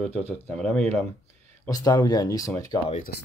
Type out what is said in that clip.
Föltöltöttem, remélem. Aztán ugye ennyi, iszom egy kávét, azt.